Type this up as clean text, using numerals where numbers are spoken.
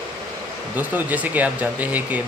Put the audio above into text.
दोस्तों, जैसे कि आप जानते हैं कि।